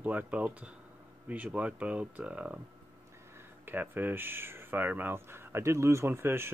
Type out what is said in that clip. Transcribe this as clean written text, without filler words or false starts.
Black belt, Visha black belt, catfish, firemouth. I did lose one fish.